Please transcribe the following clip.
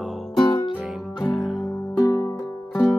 Came down.